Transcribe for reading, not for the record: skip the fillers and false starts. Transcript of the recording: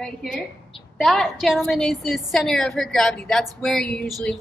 Right here. That gentleman is the center of her gravity. That's where you usually